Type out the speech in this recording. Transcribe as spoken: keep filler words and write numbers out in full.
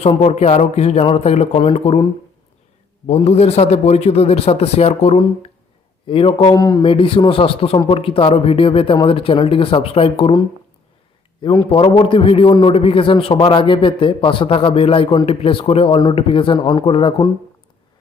সম্পর্কে আরও কিছু জানার থাকলে কমেন্ট করুন, বন্ধুদের সাথে, পরিচিতদের সাথে শেয়ার করুন। এই রকম মেডিসিন ও স্বাস্থ্য সম্পর্কিত আরও ভিডিও পেতে আমাদের চ্যানেলটিকে সাবস্ক্রাইব করুন এবং পরবর্তী ভিডিওর নোটিফিকেশান সবার আগে পেতে পাশে থাকা বেল আইকনটি প্রেস করে all notification on করে রাখুন।